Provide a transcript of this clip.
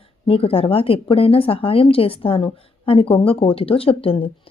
నీకు తర్వాత ఎప్పుడైనా సహాయం చేస్తాను అని కొంగ కోతితో చెప్తుంది.